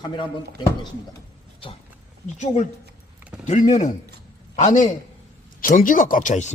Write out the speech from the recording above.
카메라 한번 대보겠습니다. 자, 이쪽을 들면은 안에 전기가 꽉 차 있습니다.